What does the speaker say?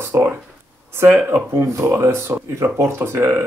storia. Se appunto adesso il rapporto si è